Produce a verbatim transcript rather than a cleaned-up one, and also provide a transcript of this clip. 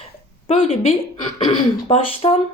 Böyle bir baştan.